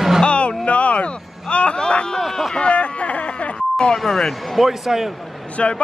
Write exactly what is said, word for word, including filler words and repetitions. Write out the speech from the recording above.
Oh no! Oh, no. Right, we're in. What are you saying? So.